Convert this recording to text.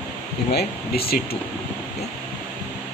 Is my DC2. Okay.